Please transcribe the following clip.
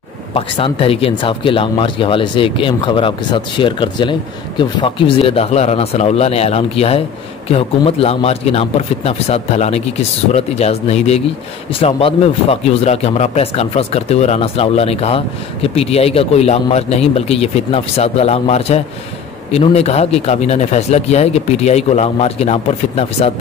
पाकिस्तान तहरीक इंसाफ के लॉन्ग मार्च के हवाले से एक अहम खबर आपके साथ शेयर करते चलें कि वफाकी वज़ीर दाखिला राना सनाउल्लाह ने ऐलान किया है कि हुकूमत लॉन्ग मार्च के नाम पर फितना फसाद फैलाने की किसी सूरत इजाज़त नहीं देगी। इस्लामाबाद में वफाकी वज़रा के हमरा प्रेस कॉन्फ्रेंस करते हुए राना सनाउल्लाह ने कहा कि PTI का कोई लॉन्ग मार्च नहीं, बल्कि ये फितना फसाद का लॉन्ग मार्च है। इन्होंने कहा कि काबीना ने फैसला किया है कि PTI को लॉन्ग मार्च के नाम पर फितना फसाद।